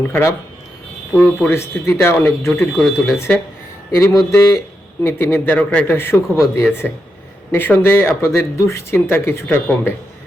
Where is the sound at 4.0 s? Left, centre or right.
Left.